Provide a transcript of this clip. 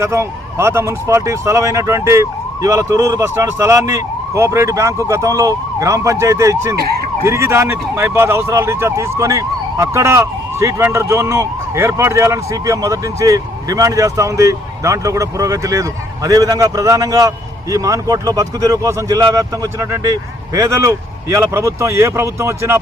గతం పాత మున్సిపాలిటీ స్థలమైనటువంటి ఇవాళ తొర్రూరు బస్టాండ్ స్థలాన్ని కోఆపరేటివ్ బ్యాంకు గతంలో గ్రామ పంచాయతీ ఇచ్చింది. తిరిగి దాన్ని మహిబాద్ అవసరాల రీత్యా తీసుకొని అక్కడ స్ట్రీట్ వెండర్ జోన్ను ఏర్పాటు చేయాలని సిపిఎం మొదటి నుంచి డిమాండ్ చేస్తూ ఉంది. దాంట్లో కూడా పురోగతి లేదు. అదేవిధంగా ప్రధానంగా ఈ మానుకోటలో బతుకు తెరువు కోసం జిల్లా వ్యాప్తంగా వచ్చినటువంటి పేదలు ఇవాళ ప్రభుత్వం ఏ ప్రభుత్వం వచ్చినా.